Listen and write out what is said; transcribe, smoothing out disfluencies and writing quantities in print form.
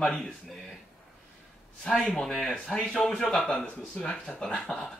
まりですね。サイもね、最初面白かったんですけど、すぐ飽きちゃったな。